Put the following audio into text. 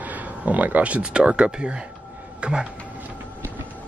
Oh my gosh, it's dark up here. Come on.